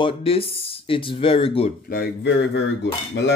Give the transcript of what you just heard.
But this, it's very good. Like, very, very good.